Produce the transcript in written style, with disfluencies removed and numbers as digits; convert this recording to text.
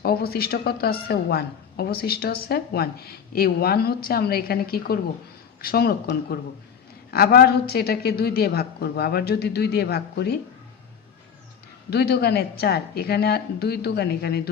অবশিষ্ট কত আসছে? 1। অবশিষ্ট হচ্ছে 1। এই 1 হচ্ছে আমরা এখানে কি করব? সংরক্ষণ করব। আবার হচ্ছে এটাকে 2 দিয়ে ভাগ করব। আবার যদি 2 দিয়ে ভাগ করি, 2 দোকানে 4, এখানে 2 দোকানে এখানে।